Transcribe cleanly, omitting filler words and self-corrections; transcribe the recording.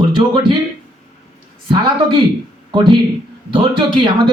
ধৈর্য কঠিন, সালাতও কি কঠিন। ধৈর্য কি আমাদের?